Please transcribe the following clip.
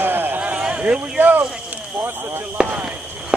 Here we go. 4th of July.